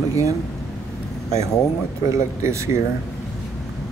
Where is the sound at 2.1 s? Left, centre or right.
Right.